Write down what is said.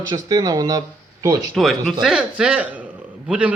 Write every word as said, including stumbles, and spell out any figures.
Частина, вона точно. Тобто, ну це, це е, будемо.